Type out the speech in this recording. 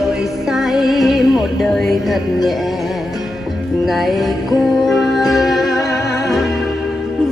Say một đời thật nhẹ ngày qua.